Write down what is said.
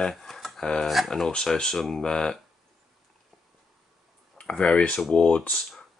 And also some various awards.